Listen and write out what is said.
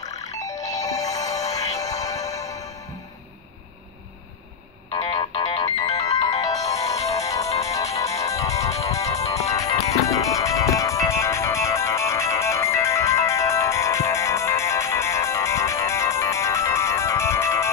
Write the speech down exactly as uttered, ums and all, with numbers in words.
(no speech)